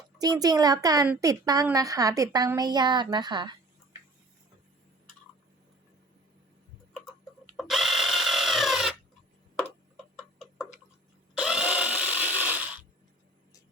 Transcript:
จริงๆแล้วการติดตั้งนะคะ ติดตั้งไม่ยากนะคะ